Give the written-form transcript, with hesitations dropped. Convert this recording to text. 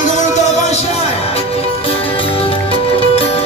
Untuk Abang Syai.